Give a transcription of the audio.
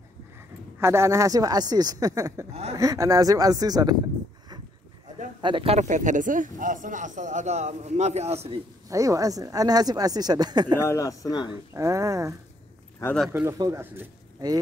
هذا أنا حاسب أسيس. أنا حاسب أسيس هذا. هذا كاربت هذا صح؟ صنع هذا ما في أصلي. أيوه، أنا حاسب أسيس هذا. لا لا، صناعي. هذا كله فوق أصلي.